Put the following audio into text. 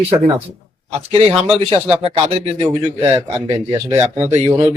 চিকিৎসাধীন আছে। আজকের এই হামলার বিষয়ে আসলে আপনার কাদের বিরুদ্ধে অভিযোগ আনবেন যে আসলে আপনারা তো ইউনোর?